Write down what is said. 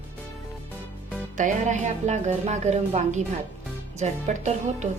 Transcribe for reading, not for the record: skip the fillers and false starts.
तयार आहे आपला गरमागरम वांगी भात. झटपट तर होतोच.